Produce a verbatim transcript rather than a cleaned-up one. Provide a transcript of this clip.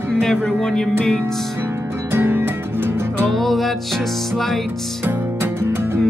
And everyone you meet, all that you slight.